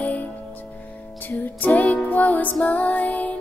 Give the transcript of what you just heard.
To take what was mine.